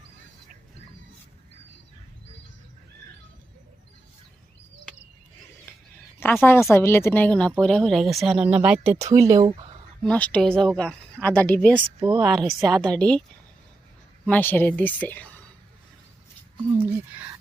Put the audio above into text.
কাঁচা কাঁচা বিলাতি নাই না পড়ে হয়ে গেছে, না বাড়িতে থুইলেও নষ্ট হয়ে যাবো গা। আদাডি বেচবো আর হচ্ছে আদাডি মাইসেরে দিছে।